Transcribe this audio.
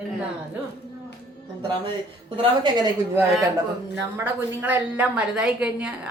എന്നാലും സുന്ദരാമയ്ക്ക് എങ്ങനെ കുഞ്ഞുവാവെ കണ്ടപ്പോ? നമ്മുടെ കുഞ്ഞുങ്ങളെല്ലാം വലുതായി കഴിഞ്ഞ്.